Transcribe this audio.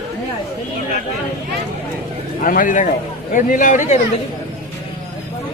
আর মাঝে দেখাও, ওই নীলা ওটি কেমন দেখি।